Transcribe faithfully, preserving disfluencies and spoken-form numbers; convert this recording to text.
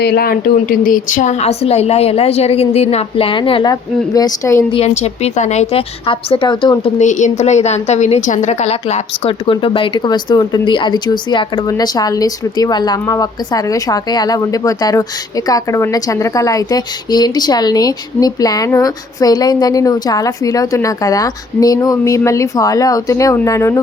ఇలా అంటూ ఉంటుంది, ఛా అసలు ఇలా ఎలా జరిగింది, నా ప్లాన్ ఎలా వేస్ట్ అయింది అని చెప్పి తనైతే అప్సెట్ అవుతూ ఉంటుంది. ఇంతలో ఇదంతా విని చంద్రకళ క్లాప్స్ కొట్టుకుంటూ బయటకు వస్తూ ఉంటుంది. అది చూసి అక్కడ ఉన్న శాలిని, శృతి వాళ్ళ అమ్మ ఒక్కసారిగా షాక్ అయ్యి అలా ఉండిపోతారు. ఇక అక్కడ ఉన్న చంద్రకళ అయితే, ఏంటి శాలిని నీ ప్లాన్ ఫెయిల్ అయిందని నువ్వు చాలా ఫీల్ అవుతున్నావు కదా, నేను మిమ్మల్ని ఫాలో అవుతూనే ఉన్నాను. నువ్వు.